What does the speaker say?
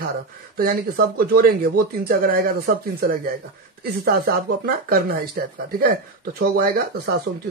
18। तो यानी कि सबको जोड़ेंगे, वो 3 से अगर आएगा तो सब 3 से लग जाएगा। तो इस हिसाब से आपको अपना करना है इस टाइप का, ठीक है। तो 6 को आएगा तो 729।